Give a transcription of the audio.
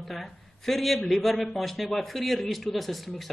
होता है। फिर ये लीवर में पहुंचने के बाद फिर ये reach to the systemic.